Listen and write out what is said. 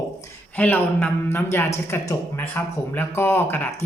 ให้เรานำน้ำยาเช็ดกระจกนะครับผมแล้วก็กระดาษ